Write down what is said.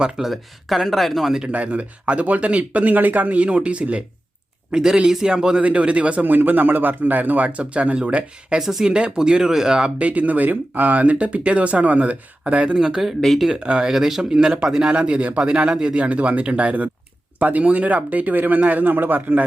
പറഞ്ഞിട്ടുള്ളത്. കലണ്ടറായിരുന്നു വന്നിട്ടുണ്ടായിരുന്നത്. അതുപോലെ തന്നെ ഇപ്പം നിങ്ങൾ ഈ കാണുന്ന ഈ നോട്ടീസില്ലേ, ഇത് റിലീസ് ചെയ്യാൻ പോകുന്നതിന്റെ ഒരു ദിവസം മുൻപ് നമ്മൾ പറഞ്ഞിട്ടുണ്ടായിരുന്നു വാട്സപ്പ് ചാനലിലൂടെ, എസ്എസ്സിന്റെ പുതിയൊരു അപ്ഡേറ്റ് ഇന്ന് വരും. എന്നിട്ട് പിറ്റേ ദിവസമാണ് വന്നത്. അതായത് നിങ്ങൾക്ക് ഡേറ്റ് ഏകദേശം ഇന്നലെ 14-ാം തീയതിയാണ് ഇത് വന്നിട്ടുണ്ടായിരുന്നത്. 13-നൊരു അപ്ഡേറ്റ് വരുമെന്നായിരുന്നു നമ്മൾ പറഞ്ഞിട്ടുണ്ടായിരുന്നത്.